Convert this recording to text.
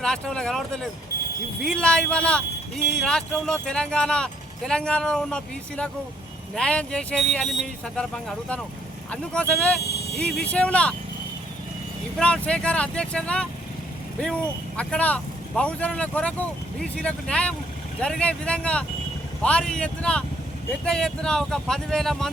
రాష్ట్రంలో కనబడతలేదు. వీళ్ళ ఇవాళ ఈ రాష్ట్రంలో తెలంగాణలో ఉన్న బీసీలకు న్యాయం చేసేది అని మీ సందర్భంగా అడుగుతాను. అందుకోసమే ఈ విషయంలో ఇబ్రాహిం శేఖర్ అధ్యక్షతన మేము అక్కడ బహుజనుల కొరకు బీసీలకు న్యాయం జరిగే విధంగా భారీ ఎత్తున పెద్ద ఎత్తున ఒక 10,000 మంది.